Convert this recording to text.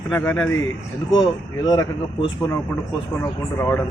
కానీ అది ఎందుకో ఏదో రకంగా పోస్ట్పోన్ అవ్వకుండా రావడం.